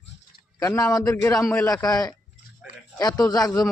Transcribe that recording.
কেননা আমাদের গ্রাম্য এলাকায় এত জাঁকজমক।